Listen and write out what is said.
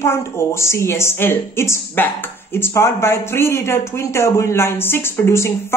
3.0 CSL. It's back. It's powered by a 3-liter twin-turbo inline 6 producing